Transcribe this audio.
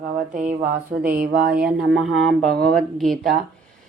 భగవతే వాసుదేవాయ నమః. భగవద్గీత.